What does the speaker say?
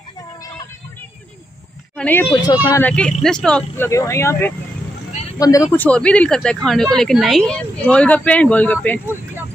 खाने ये कुछ और खाना लेके इतने स्टॉक लगे हुए हैं यहाँ पे, बंदे को कुछ और भी दिल करता है खाने को, लेकिन नहीं, गोलगप्पे हैं गोलगप्पे।